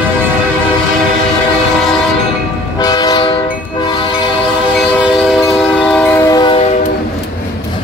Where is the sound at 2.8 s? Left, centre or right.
Centre.